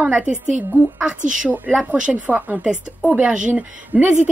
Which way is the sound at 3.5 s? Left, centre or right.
Right.